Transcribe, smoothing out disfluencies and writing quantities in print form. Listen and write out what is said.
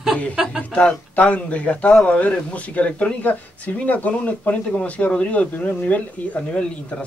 Está tan desgastada, va a haber música electrónica. Silvina, con un exponente, como decía Rodrigo, de primer nivel y a nivel internacional.